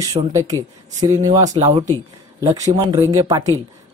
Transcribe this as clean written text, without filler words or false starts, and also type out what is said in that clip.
Sontakke, Shrinivas Lahoti, Laxman Renge Patil.